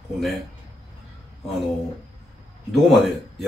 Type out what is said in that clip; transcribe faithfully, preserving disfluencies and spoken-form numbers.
こうね、あの、どこまでや